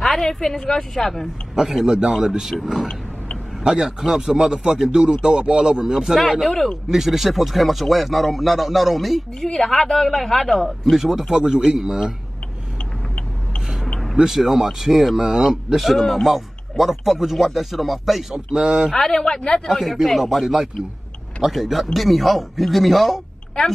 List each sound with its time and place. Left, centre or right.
0.0 s a woman's voice: centre
1.5 s a man's voice: centre
5.9 s a man's voice: centre
11.3 s speech: centre
13.1 s a sound: left
14.2 s a man's voice: centre
18.3 s speech: centre
18.9 s speech: centre
19.4 s speech: centre
19.8 s a man's voice: centre